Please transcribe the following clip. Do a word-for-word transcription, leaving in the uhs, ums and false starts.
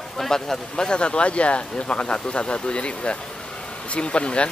Tempat satu, tempat satu-satu aja. Ini harus makan satu, satu, satu. Jadi bisa simpen kan.